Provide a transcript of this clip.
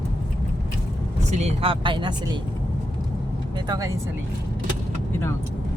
สิริพาไปนะสิริ ไม่ต้องกันสิริ พี่น้อง